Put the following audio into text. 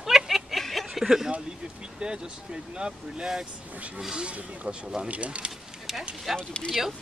Now leave your feet there, just straighten up, relax. Actually, going to step across your line again. Okay. Yeah. You?